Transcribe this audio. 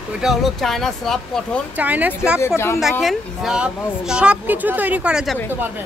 এটা হলো China slub cotton. China slub cotton দেখেন, সবকিছু তৈরি করা যাবে।